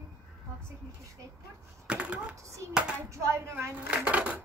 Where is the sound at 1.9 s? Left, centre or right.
Centre.